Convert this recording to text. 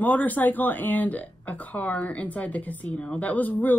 Motorcycle and a car inside the casino. That was really